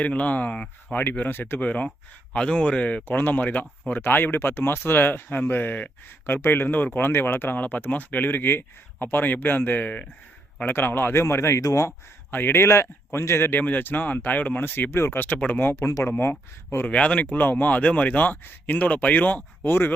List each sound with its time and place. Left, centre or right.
0.0 s speech: left
1.2 s speech: left
1.6 s speech: left
10.8 s speech: left
11.6 s speech: left
12.3 s speech: left
12.5 s speech: left
13.6 s speech: left
15.8 s speech: left
16.1 s speech: left
16.8 s speech: left
19.6 s speech: left